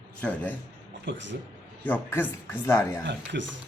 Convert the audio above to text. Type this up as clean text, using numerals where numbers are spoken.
Söyle. Kupa kızı. Yok, kız, kızlar yani. Ha, kız.